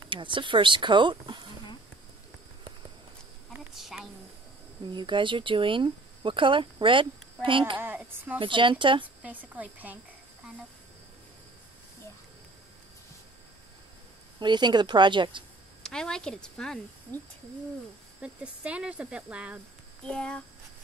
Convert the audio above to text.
That's the first coat. And it's shiny. And you guys are doing what color? Red? Pink? It's mostly magenta? It's basically pink, kind of. Yeah. What do you think of the project? I like it. It's fun. Me too. But the sander's a bit loud. Yeah.